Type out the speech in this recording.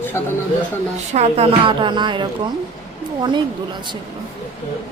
7 আনা, 10 আনা। 7 আনা, 8 আনা, এরকম অনেক দুল আছে এগুলো।